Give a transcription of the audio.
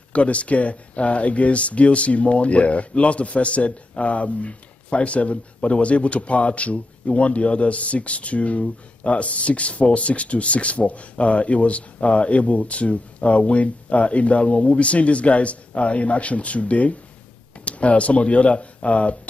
Got a scare against Gilles Simon, but lost the first set 5-7, but he was able to power through. He won the other 6-2, 6-4, 6-2, 6-4. He was able to win in that one. We'll be seeing these guys in action today. Some of the other